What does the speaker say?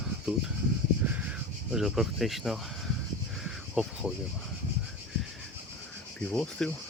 Тут вже практично обходимо півострів.